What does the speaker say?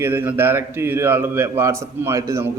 ചെയ്ത് കഴിഞ്ഞാൽ ഡയറക്റ്റ് ഈ ഒരാളുടെ വാട്സപ്പുമായിട്ട് നമുക്ക്.